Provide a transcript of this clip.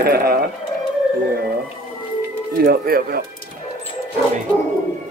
Yeah. Yeah. Yep.